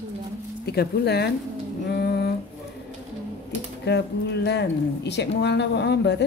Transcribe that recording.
3 bulan. 3 bulan. Isik mual napa mboten?